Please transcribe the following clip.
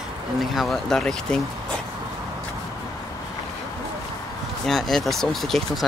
En dan gaan we daar richting. Ja, dat is soms, ik kijk soms naar.